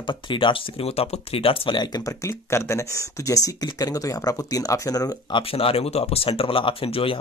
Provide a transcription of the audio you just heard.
पर 3 डॉट्स दिख रहे होंगे, तो आपको 3 डॉट्स वाले आइकन पर क्लिक कर देना है। तो जैसे ही क्लिक करेंगे तो यहाँ पर आपको 3 ऑप्शन आ रहे होंगे, तो आपको सेंटर वाला ऑप्शन जो है यहाँ।